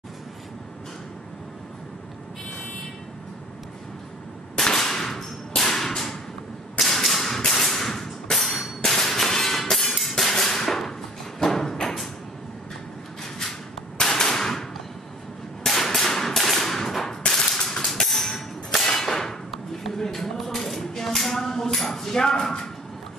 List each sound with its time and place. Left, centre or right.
4.6 s whip: centre
8.5 s music: centre
10.3 s a sound: centre
11.4 s thump: centre
13.2 s a sound: centre
17.3 s gunshot: centre
18.0 s cap gun: centre
18.9 s clang: centre
19.9 s a sound: centre